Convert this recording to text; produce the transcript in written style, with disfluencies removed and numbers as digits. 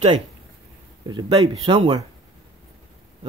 Stay. There's a baby somewhere.